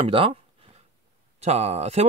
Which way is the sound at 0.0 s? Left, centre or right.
Right.